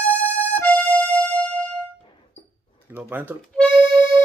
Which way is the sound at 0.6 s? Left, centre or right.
Left.